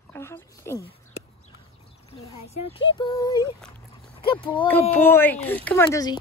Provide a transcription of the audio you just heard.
I don't have anything. Good boy. Good boy. Good boy. Come on, Dozy.